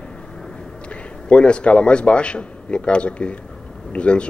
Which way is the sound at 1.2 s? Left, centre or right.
Left.